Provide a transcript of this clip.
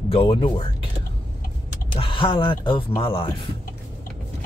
Going to work. The highlight of my life.